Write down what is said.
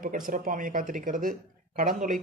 சிறப்பாக அமைய காத்திருக்கிறது. கடன் தொல்லை.